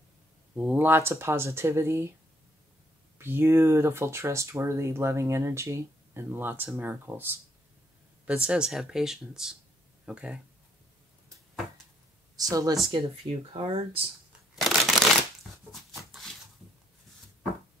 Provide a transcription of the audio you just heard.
Lots of positivity, beautiful, trustworthy, loving energy, and lots of miracles. But it says have patience, okay? So let's get a few cards.